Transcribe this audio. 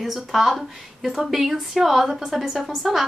Resultado. E eu tô bem ansiosa pra saber se vai funcionar.